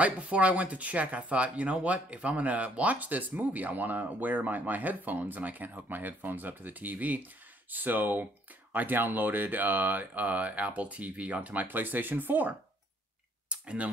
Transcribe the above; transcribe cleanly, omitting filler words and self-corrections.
Right before I went to check, I thought, you know what? If I'm going to watch this movie, I want to wear my headphones, and I can't hook my headphones up to the TV. So I downloaded Apple TV onto my PlayStation 4. And then